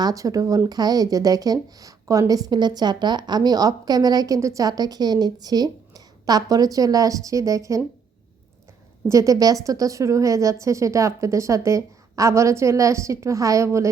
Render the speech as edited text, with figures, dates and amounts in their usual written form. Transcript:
ছোটো বোন খায়। এই যে দেখেন কনডেন্স মিলের চাটা, আমি অফ ক্যামেরায় কিন্তু চাটা খেয়ে নিচ্ছি। তারপরে চলে আসছি, দেখেন যেতে ব্যস্ততা শুরু হয়ে যাচ্ছে, সেটা আপনাদের সাথে আবারও চলে আসছি, একটু হাইও বলে।